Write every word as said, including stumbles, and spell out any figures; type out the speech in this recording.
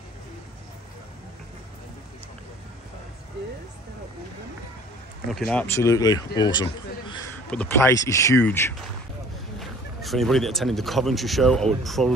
Looking absolutely awesome. But the place is huge. For anybody that attended the Coventry show, I would probably